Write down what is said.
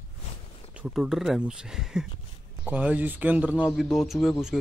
छोटू डर रहा है मुझसे। गाइस इसके अंदर ना अभी दो चूहे घुस गए।